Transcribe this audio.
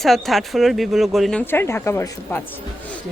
South third floor, বিবুলো গলি নং 4, ঢাকা 1205।